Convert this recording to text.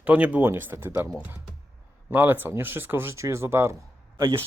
To nie było niestety darmowe. No ale co, nie wszystko w życiu jest za darmo. A jeszcze